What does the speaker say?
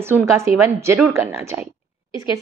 लहसुन का सेवन जरूर करना चाहिए। इसके।